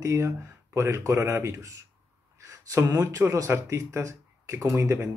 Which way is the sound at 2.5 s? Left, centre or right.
Right.